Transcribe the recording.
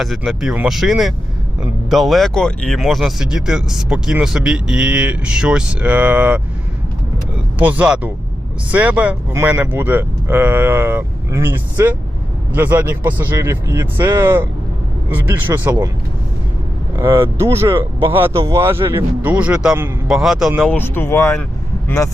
На пів машини далеко, і можна сидіти спокійно собі і щось позаду себе. В мене буде місце для задніх пасажирів, і це збільшує салон. Дуже багато важелів, дуже там багато налаштувань.